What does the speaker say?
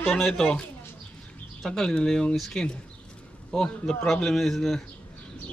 Ito na ito. Tanggalin nila yung skin. Oh, the problem is the